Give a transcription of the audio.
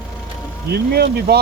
Bilmiyorum, bir bak.